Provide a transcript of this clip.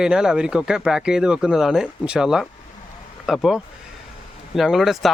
കഴിഞ്ഞാൽ അവർക്കൊക്കെ പാക്ക് ചെയ്ത് വെക്കുന്നതാണ് ഇൻഷാല്ലാ. അപ്പോൾ ഞങ്ങളുടെ